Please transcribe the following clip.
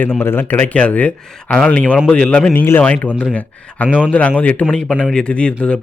இந்த மாதிரி இதெல்லாம் கிடைக்காது. அதனால் நீங்கள் வரும்போது எல்லாமே நீங்களே வாங்கிட்டு வந்துருங்க. அங்கே வந்து நாங்கள் வந்து 8 மணிக்கு பண்ண வேண்டிய திதி இருந்தது.